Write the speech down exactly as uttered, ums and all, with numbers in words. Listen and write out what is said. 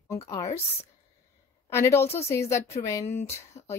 Hours. And it also says that prevent uh,